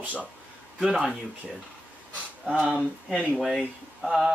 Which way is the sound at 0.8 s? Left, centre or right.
Centre.